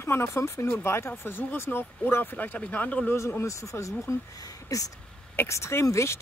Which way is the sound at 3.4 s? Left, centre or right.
Left.